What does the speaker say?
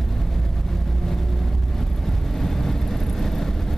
(no speech)